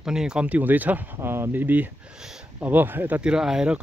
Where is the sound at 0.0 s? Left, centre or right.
Centre.